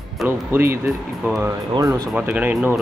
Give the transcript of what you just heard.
அளவு புரியுது. இப்போ எவ்வளோ நிமிஷம் பார்த்துருக்கேன்னா இன்னும் ஒரு.